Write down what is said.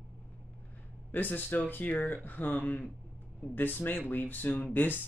This is still here. This may leave soon. This